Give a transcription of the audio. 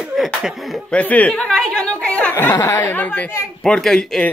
Pues sí. Sí, porque yo nunca he ido a casa. Yo nunca. Porque.